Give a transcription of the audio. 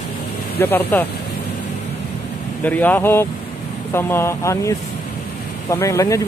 Jakarta. Dari Ahok sama Anies sama yang lainnya juga.